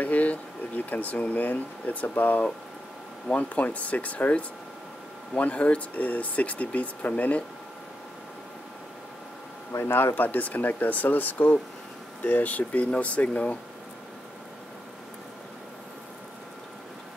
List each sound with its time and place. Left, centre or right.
0.0 s speech: left
9.7 s speech: left